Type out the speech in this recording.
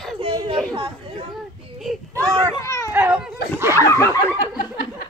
Potato, pass it up. 4.